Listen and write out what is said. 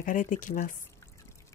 れてきます。